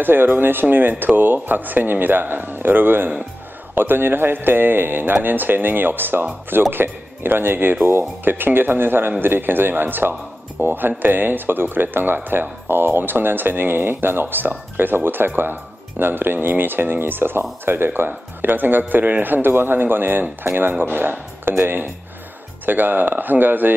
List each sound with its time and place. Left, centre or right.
0.0 s speech: right